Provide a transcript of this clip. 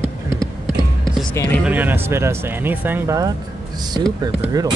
Is this game even gonna spit us anything back? Super brutal.